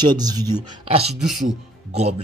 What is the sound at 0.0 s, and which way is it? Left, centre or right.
Speech, centre.